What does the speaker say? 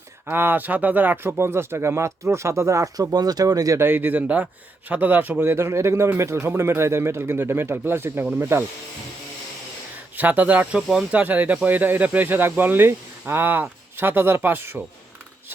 আর 7850 টাকা, মাত্র 7850 টাকা নিজে এটা এই ডিজাইনটা 7850। এটা কিন্তু আমি মেটাল, সম্পূর্ণ মেটাল, এটা মেটাল কিন্তু, এটা মেটাল, প্লাস্টিক না কোনো, মেটাল। 7850। আর এটা প্রাইসে রাখবো অনলি 7500।